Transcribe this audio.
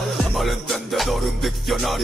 A mal entendedor un diccionario.